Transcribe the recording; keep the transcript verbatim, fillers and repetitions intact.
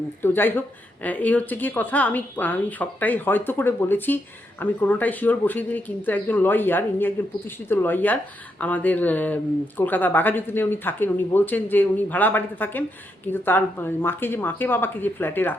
তো যাই হোক, এই হচ্ছে গিয়ে কথা। আমি আমি সবটাই হয়তো করে বলেছি, আমি কোনোটাই শিওর বসিয়ে দিইনি, কিন্তু একজন লয়ার, ইনি একজন প্রতিষ্ঠিত লয়ার, আমাদের কলকাতা বাঘাযতীনে উনি থাকেন। উনি বলছেন যে উনি ভাড়া বাড়িতে থাকেন, কিন্তু তার মাকে যে মাকে বাবাকে যে ফ্ল্যাটে রাখ।